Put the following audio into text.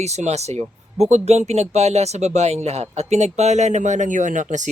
Sumasayo. Bukod kang pinagpala sa babaeng lahat, at pinagpala naman ang iyong anak na si